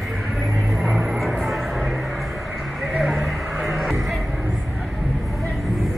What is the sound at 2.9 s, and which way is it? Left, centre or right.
Music, centre.